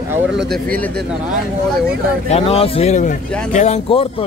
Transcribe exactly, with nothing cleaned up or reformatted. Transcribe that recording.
Ahora los desfiles de Naranjo, de otras Ya no sirven, ya no quedan cortos.